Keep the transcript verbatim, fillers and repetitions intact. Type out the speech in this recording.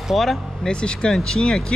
Fora, nesses cantinhos aqui.